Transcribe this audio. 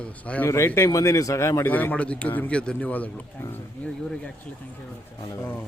ಸಹಾಯ ನೀವು right time ಬಂದು ನೀವು ಸಹಾಯ ಮಾಡಿದ್ದೀರಿ. ಸಹಾಯ ಮಾಡೋದಕ್ಕೆ ನಿಮಗೆ ಧನ್ಯವಾದಗಳು. Thanks. ನೀವು ಇವರಿಗೆ actually thank you ಹೇಳ್ಬೇಕು.